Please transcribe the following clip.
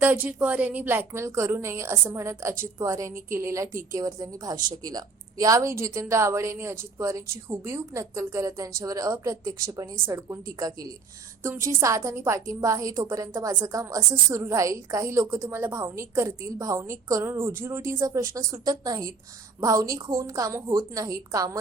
तर अजित पवार यांनी ब्लॅकमेल करू नये असं म्हणत अजित पवार यांनी केलेल्या टीकेवर त्यांनी भाष्य केलं. यावेळी जितेंद्र आव्हाड यांनी अजित पवार यांची हुबेहूब नक्कल करत त्यांच्यावर अप्रत्यक्षपणे सडकून टीका केली. तुमची साथ आणि पाठिंबा आहे तोपर्यंत माझं काम असंच सुरू राहील. काही लोक तुम्हाला भावनिक करतील. भावनिक करून रोजीरोटीचा प्रश्न सुटत नाहीत. भावनिक होऊन कामं होत नाहीत. कामं.